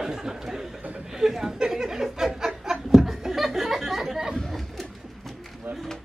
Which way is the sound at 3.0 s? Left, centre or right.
Centre.